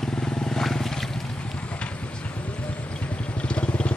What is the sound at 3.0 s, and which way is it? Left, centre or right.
Vehicle, left.